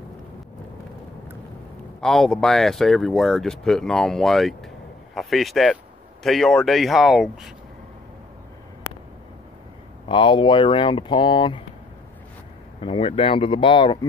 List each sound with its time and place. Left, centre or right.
2.0 s speech: centre
10.0 s speech: left
12.8 s speech: left